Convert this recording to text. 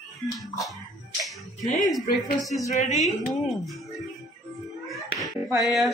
Okay, his breakfast is ready. Bhaiya.